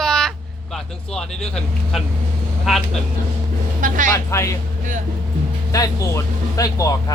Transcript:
ฝากถึงซ้อในเรื่องคันท่านเป็น มันไทย บ้านไทย เออ ได้โปรดไส้กรอกค่ะ